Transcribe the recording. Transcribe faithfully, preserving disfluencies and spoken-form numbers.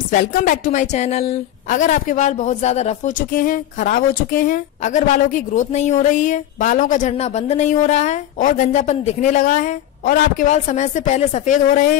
Welcome back to my channel. अगर आपके बाल बहुत ज्यादा रफ हो चुके हैं, खराब हो चुके हैं, अगर बालों की ग्रोथ नहीं हो रही है, बालों का झड़ना बंद नहीं हो रहा है और गंजापन दिखने लगा है और आपके बाल समय से पहले सफेद हो रहे हैं।